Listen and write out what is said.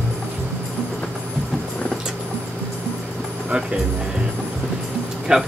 Okay, man. Got